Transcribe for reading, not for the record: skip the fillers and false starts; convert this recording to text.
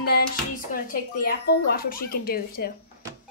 And then she's going to take the apple. Watch what she can do too.